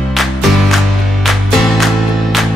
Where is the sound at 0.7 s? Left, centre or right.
Centre.